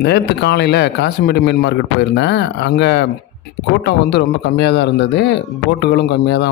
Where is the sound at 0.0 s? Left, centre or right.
Left.